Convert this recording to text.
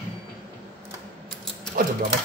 Oggi abbiamo fatto